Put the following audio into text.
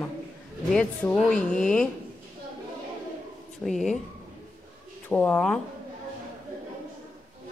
Vietsuitoare.